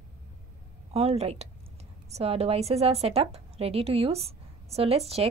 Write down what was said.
Alright, so our devices are set up, ready to use. So let's check.